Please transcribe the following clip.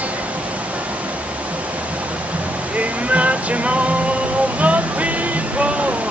Imagine all the people.